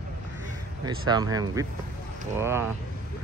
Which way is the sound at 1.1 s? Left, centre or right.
Centre.